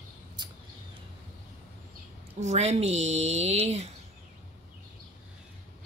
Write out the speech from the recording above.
Remy.